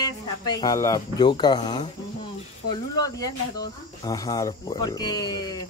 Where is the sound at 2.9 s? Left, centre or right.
Centre.